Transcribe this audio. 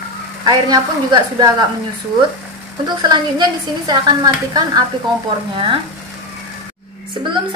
Airnya pun juga sudah agak menyusut. Untuk selanjutnya di sini saya akan matikan api kompornya. Sebelum